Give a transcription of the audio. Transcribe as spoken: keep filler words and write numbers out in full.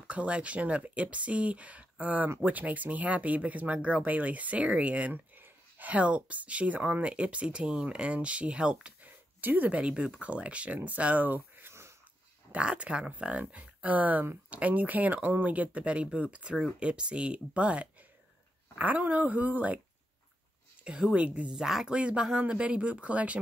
Collection of Ipsy, um, which makes me happy because my girl Bailey Sarian helps. She's on the Ipsy team and she helped do the Betty Boop collection. So that's kind of fun. Um, and you can only get the Betty Boop through Ipsy, but I don't know who, like, who exactly is behind the Betty Boop collection.